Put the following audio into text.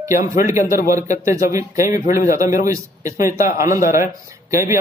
कि हम फील्ड के अंदर वर्क करते हैं, जब भी कहीं भी फील्ड में जाता है, मेरे को इसमें इतना आनंद आ रहा है। कहीं भी।